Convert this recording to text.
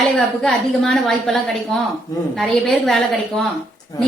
வேலை வாய்ப்புக்கு அதிகமான வாய்ப்பெல்லாம் கிடைக்கும், நிறைய பேருக்கு வேலை கிடைக்கும்.